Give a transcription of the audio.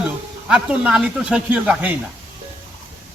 আর তোর নানি তো সে খেয়াল রাখেই না।